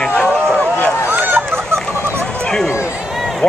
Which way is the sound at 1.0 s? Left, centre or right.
Right.